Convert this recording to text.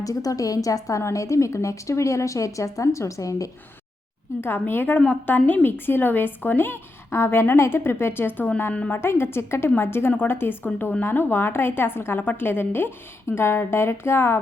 మజ్జిగతోటి ఏం చేస్తాను అనేది మీకు నెక్స్ట్ వీడియోలో షేర్ చేస్తాను, చూసేయండి. ఇంకా మీగడ మొత్తాన్ని మిక్సీలో వేసుకొని వెన్ననైతే ప్రిపేర్ చేస్తూ ఉన్నాను అనమాట. ఇంకా చిక్కటి మజ్జిగను కూడా తీసుకుంటూ ఉన్నాను. వాటర్ అయితే అసలు కలపట్లేదండి. ఇంకా డైరెక్ట్గా